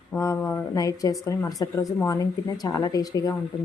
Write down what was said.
Night చేసుకొని మరుసటి రోజు మార్నింగ్ తిన్నా చాలా టేస్టీగా ఉంటుంది.